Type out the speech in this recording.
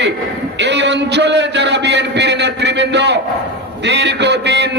এই অঞ্চলের যারা বিএনপির নেতৃবৃন্দ দীর্ঘদিন।